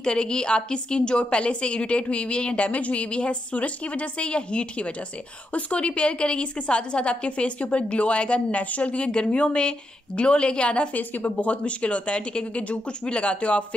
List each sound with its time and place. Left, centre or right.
0.0 s a woman's voice: left
11.0 s speech: left